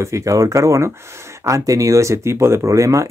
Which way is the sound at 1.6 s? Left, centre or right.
Right.